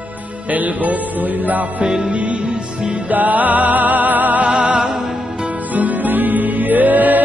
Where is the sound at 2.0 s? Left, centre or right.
Right.